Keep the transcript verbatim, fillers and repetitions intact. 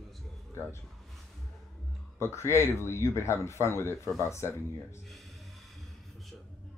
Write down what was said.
Gotcha. But creatively, you've been having fun with it for about seven years. For sure.